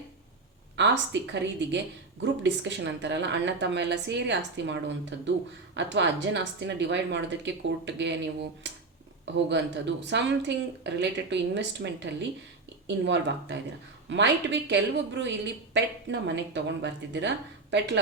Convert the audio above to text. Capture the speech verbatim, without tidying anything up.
ಆಸ್ತಿ ಖರೀದಿಗೆ group discussion ಅಂತಾರಲ್ಲ, ಅಣ್ಣ ತಮ್ಮ ಎಲ್ಲ ಸೇರಿ ಆಸ್ತಿ ಮಾಡುವಂಥದ್ದು, ಅಥವಾ ಅಜ್ಜನ ಆಸ್ತಿನ ಡಿವೈಡ್ ಮಾಡೋದಕ್ಕೆ ಕೋರ್ಟ್ಗೆ ನೀವು ಹೋಗೋವಂಥದ್ದು, something related to ಇನ್ವೆಸ್ಟ್ಮೆಂಟಲ್ಲಿ involve ಆಗ್ತಾ ಇದ್ದೀರಾ. ಮೈಟ್ ಬಿ ಕೆಲವೊಬ್ಬರು ಇಲ್ಲಿ ಪೆಟ್ನ ಮನೆಗೆ ತೊಗೊಂಡು ಬರ್ತಿದ್ದೀರಾ, ಪೆಟ್.